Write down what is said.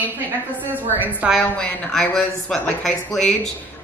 Nameplate necklaces were in style when I was, what, like high school age.